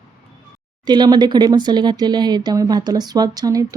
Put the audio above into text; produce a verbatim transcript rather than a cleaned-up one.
तेलामध्ये खडे मसाले घातलेले आहेत, त्यामुळे भाताला स्वाद छान येतो.